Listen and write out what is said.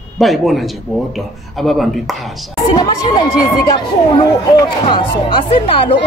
Bayibona nje bodwa ababamba iqhaza. Sinama-challenges kakhulu oxhaso, asinalo.